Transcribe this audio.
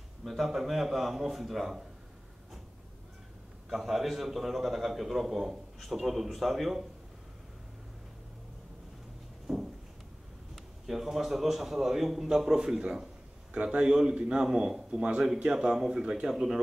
Μετά περνάει από τα αμμόφιλτρα, καθαρίζεται το νερό κατά κάποιο τρόπο στο πρώτο του στάδιο και ερχόμαστε εδώ σε αυτά τα δύο που είναι τα προφίλτρα. Κρατάει όλη την άμμο που μαζεύει και από τα αμμόφιλτρα και από το νερό.